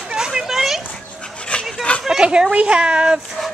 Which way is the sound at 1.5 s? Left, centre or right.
Left.